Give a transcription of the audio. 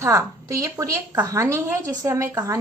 था। तो ये पूरी एक कहानी है जिसे हमें कहानी।